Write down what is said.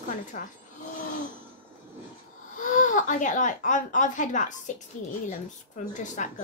Kind of trash. I get like, I've had about 16 elims from just that gun.